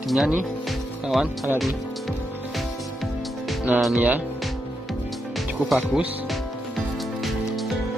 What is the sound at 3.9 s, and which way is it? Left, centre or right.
Speech, centre.